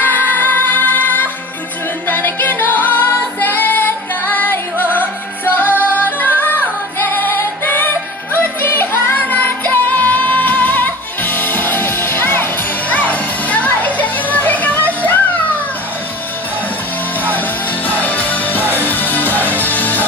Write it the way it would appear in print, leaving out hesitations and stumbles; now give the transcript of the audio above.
矛盾だらけの世界をその手で打ち放て。はい、はい、今日も一緒に盛り上げましょう。